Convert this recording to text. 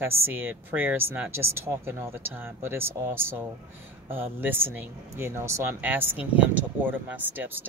I said, prayer is not just talking all the time, but it's also listening, you know. So I'm asking him to order my steps.